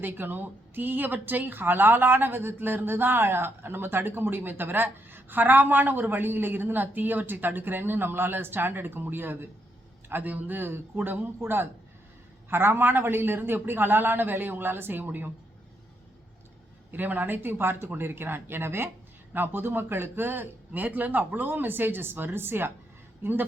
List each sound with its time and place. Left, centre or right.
0.0 s speech: right
16.9 s speech: right